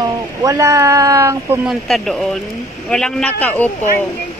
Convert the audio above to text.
Walang pumunta doon. Walang nakaupo.